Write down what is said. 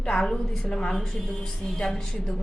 আলু দিছিলাম, আলু সিদ্ধ করছি, ডাবলি সিদ্ধ।